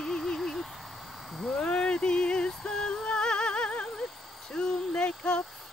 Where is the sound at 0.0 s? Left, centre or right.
Centre.